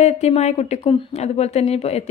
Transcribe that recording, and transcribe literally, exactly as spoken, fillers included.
യത്തീമായ കുട്ടിക്കും അതുപോലെ തന്നെ ഇപ്പോൾ.